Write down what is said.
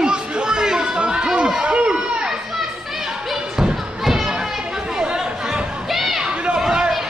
Get up, Black.